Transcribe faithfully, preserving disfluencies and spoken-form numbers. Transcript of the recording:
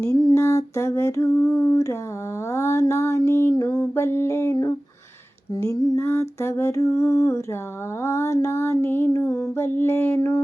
ನಿನ್ನ ತವರೂರ ನಾನೇನು ಬಲ್ಲೆನು, ನಿನ್ನ ತವರೂರ ನಾನೇನು ಬಲ್ಲೆನು.